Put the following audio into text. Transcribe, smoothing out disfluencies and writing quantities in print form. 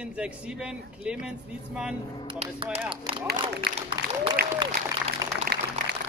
6-7, Clemens Lietzmann vom SVR. Wow.